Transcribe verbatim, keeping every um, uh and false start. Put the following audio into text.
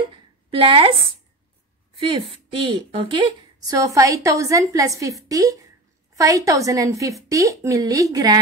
Plus fifty. Okay, so five thousand plus fifty, five thousand and fifty milligram.